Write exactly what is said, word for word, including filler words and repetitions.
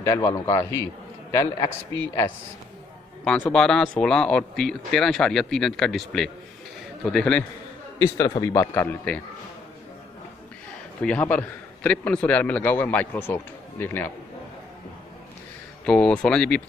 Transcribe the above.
Del वालों का ही, del x P S पाँच सौ बारह, सोलह और तेरह इशारिया तीन इंच का डिस्प्ले। तो देख लें, इस तरफ अभी बात कर लेते हैं। तो यहाँ पर तिरपन सौ रियाल में लगा हुआ है माइक्रोसॉफ्ट, देख लें आप। तो सोलह जी बी।